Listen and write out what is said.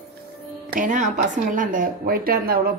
ஏன்னா பசங்கள்லாம் அந்த ஒயிட்டாக இருந்தால் அவ்வளோ.